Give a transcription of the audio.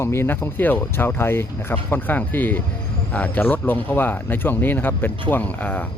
มีนักท่องเที่ยวชาวไทยนะครับค่อนข้างที่ จะลดลงเพราะว่าในช่วงนี้นะครับเป็นช่วง